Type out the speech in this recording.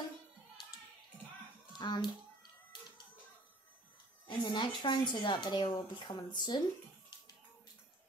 And in the next round, so that video will be coming soon.